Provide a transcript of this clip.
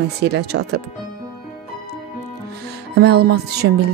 Ilə çatıb. Məlumat üçün.